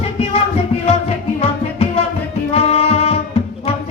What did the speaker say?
Shakti Om Shakti Om Shakti Om Shakti Om Shakti Om. Om.